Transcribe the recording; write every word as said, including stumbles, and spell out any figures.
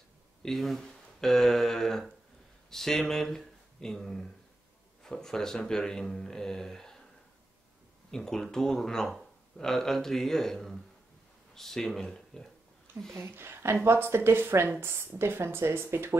In uh, simile in, for, for example, in uh, in culture, no. Altri è simile. Yeah. Okay. And what's the difference differences between